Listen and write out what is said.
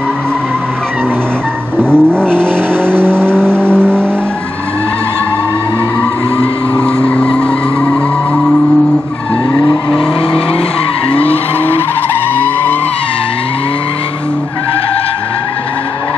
(no speech)